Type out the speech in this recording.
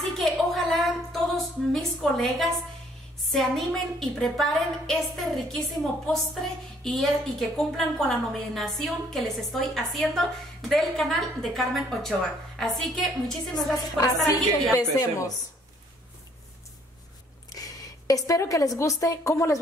Así que ojalá todos mis colegas se animen y preparen este riquísimo postre y que cumplan con la nominación que les estoy haciendo del canal de Carmen Ochoa. Así que muchísimas gracias por estar aquí. Así que empecemos. Espero que les guste cómo les